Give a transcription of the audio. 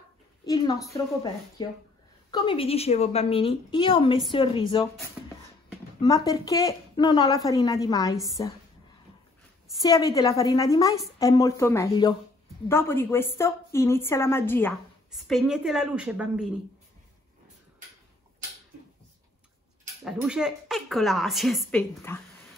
Il nostro coperchio. Come vi dicevo, bambini, io ho messo il riso, ma perché non ho la farina di mais. Se avete la farina di mais è molto meglio. Dopo di questo inizia la magia. Spegnete la luce, bambini. La luce, eccola, si è spenta.